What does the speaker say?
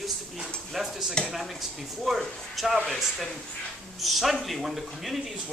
Used to be leftist academics before Chavez, then suddenly when the communities